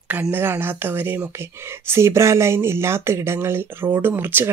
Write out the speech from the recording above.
കണ്ണ് കാണാത്തവരെയുമൊക്കെ zebra line ഇല്ലാത്ത ഇടങ്ങളിൽ റോഡ് മുറിച്ച്.